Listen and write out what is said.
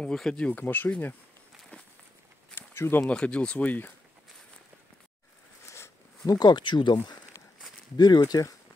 Выходил к машине, чудом находил своих. Ну как чудом? Берете.